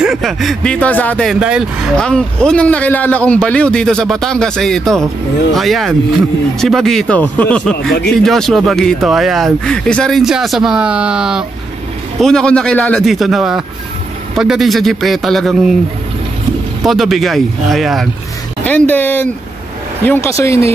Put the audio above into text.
Dito sa atin dahil ang unang nakilala kong baliw dito sa Batangas ay ito. Ayan, si Bagito. Joshua Bagito. Si Joshua Bagito. Ayan. Isa rin siya sa mga una kong nakilala dito na pagdating sa jeep eh talagang todo bigay. Ayan. And then yung kasoy ni